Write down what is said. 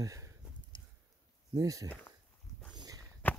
Neyse.